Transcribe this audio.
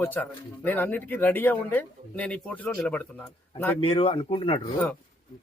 వచ్చాను. నేను అన్నిటికీ రెడీగా ఉండే నేను ఈ పోటీలో నిలబడుతున్నాను. అంటే మీరు అనుకుంటున్నట్టు.